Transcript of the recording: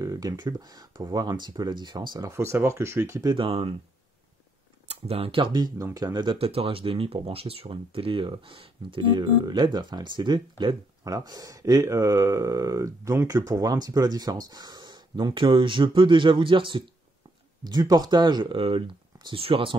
GameCube pour voir un petit peu la différence. Alors, il faut savoir que je suis équipé d'un Carby, donc un adaptateur HDMI pour brancher sur une télé LED, enfin LCD, LED, voilà. Et donc pour voir un petit peu la différence. Donc je peux déjà vous dire que c'est du portage, c'est sûr à 100%.